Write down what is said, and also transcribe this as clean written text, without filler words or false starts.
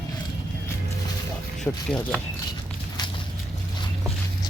68,000।